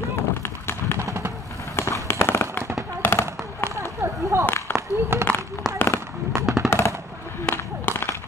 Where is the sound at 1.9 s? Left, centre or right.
Left.